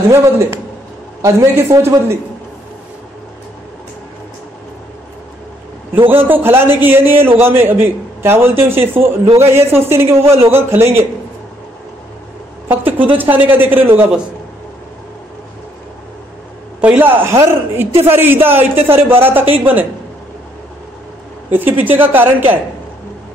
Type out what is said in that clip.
आदमिया बदले, आदमिया की सोच बदली। लोगों को खिलाने की ये नहीं है, लोगों में अभी क्या बोलते हैं उसे, लोग ये सोचते नहीं कि वो लोग खिलेंगे, फक्त खुदच खाने का देख रहे लोग बस। पहला हर इतने सारे ईदा, इतने सारे बाराता कहीं बने, इसके पीछे का कारण क्या है?